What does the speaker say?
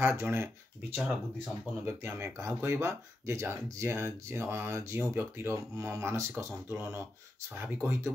ଜଣେ ବିଚାର ବୁଦ୍ଧି ସମ୍ପନ୍ନ ବ୍ୟକ୍ତି ଆମେ କାହାକୁ କହିବା? ଯେ ଯେଉଁ ବ୍ୟକ୍ତିର ମାନସିକ ସନ୍ତୁଳନ ସ୍ୱାଭାବିକ ହୋଇଥିବ।